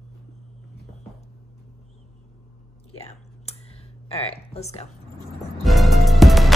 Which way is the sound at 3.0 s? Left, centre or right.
Centre.